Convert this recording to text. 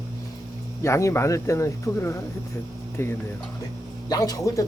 양이 많을 때는 휘프기를 해도 되겠네요. 네. 양 적을 때.